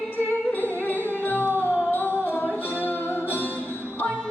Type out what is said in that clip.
Acı.